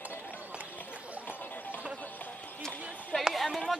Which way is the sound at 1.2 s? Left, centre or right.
Left.